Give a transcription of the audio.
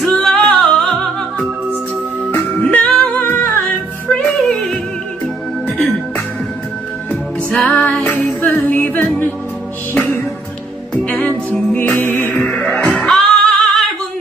Lost, now I'm free. 'Cause I believe in you and me. I will.